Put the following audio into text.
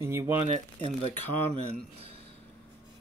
And you want it in the common.